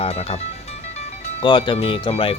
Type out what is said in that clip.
นะครับ ก็จะมีกำไร